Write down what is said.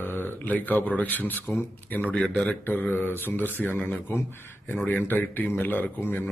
Lyca ப்ரொடக்ஷன்ஸ்க்கும், என்னுடைய director Sundar C அண்ணனுக்கும், என்னுடைய என்டையர் டீம் எல்லாருக்கும்.